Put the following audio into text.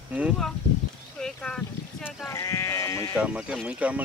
Tuo. Twĩkaa ata? Tũsyeka. Mũikamake, mũikamake.